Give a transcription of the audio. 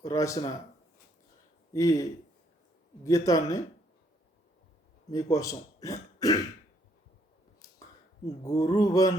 రాసిన ఈ గీతాన్ని మీకోసం. గురువ.